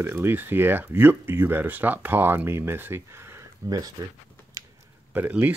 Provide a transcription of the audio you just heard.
But at least, yeah, you better stop pawing me, Missy, Mister. But at least